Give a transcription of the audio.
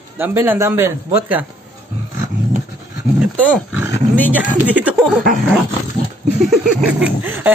Dumbbell lang, dumbbell. Buhat ka. Ito. Hindi dyan, dito.